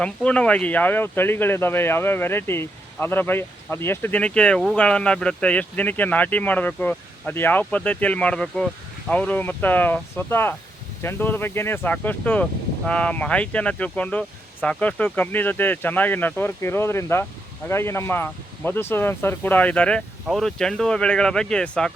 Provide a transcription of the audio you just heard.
ಸಂಪೂರ್ಣವಾಗಿ ಯಾವ್ಯಾವ ತಳಿಗಳಿದ್ದಾವೆ, ಯಾವ್ಯಾವ ವೆರೈಟಿ, ಅದರ ಬಗ್ಗೆ, ಅದು ಎಷ್ಟು ದಿನಕ್ಕೆ ಹೂಗಳನ್ನು ಬಿಡುತ್ತೆ, ಎಷ್ಟು ದಿನಕ್ಕೆ ನಾಟಿ ಮಾಡಬೇಕು, ಅದು ಯಾವ ಪದ್ಧತಿಯಲ್ಲಿ ಮಾಡಬೇಕು, ಅವರು ಮತ್ತು ಸ್ವತಃ ಚೆಂಡು ಹೂದ ಬಗ್ಗೆನೇ ಸಾಕಷ್ಟು ಮಾಹಿತಿಯನ್ನು ತಿಳ್ಕೊಂಡು ಸಾಕಷ್ಟು ಕಂಪ್ನಿ ಜೊತೆ ಚೆನ್ನಾಗಿ ನೆಟ್ವರ್ಕ್ ಇರೋದರಿಂದ, ಹಾಗಾಗಿ ನಮ್ಮ ಮಧುಸೂದನ್ ಸರ್ ಕೂಡ ಇದ್ದಾರೆ. ಅವರು ಚೆಂಡು ಹೂವು ಬೆಳೆಗಳ ಬಗ್ಗೆ ಸಾಕಷ್ಟು.